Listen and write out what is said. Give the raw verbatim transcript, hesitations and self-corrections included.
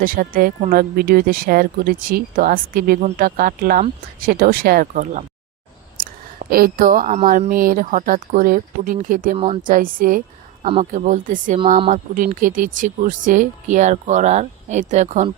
সাথে কোনো এক ভিডিওতে শেয়ার করেছি। তো আজকে বেগুনটা কাটলাম, সেটাও শেয়ার করলাম। এই তো আমার মেয়ের হঠাৎ করে পুডিং খেতে মন চাইছে, আমাকে বলতেছে, মা আমার পুডিং খেতে ইচ্ছে করছে, কি আর করার। এই তো এখন।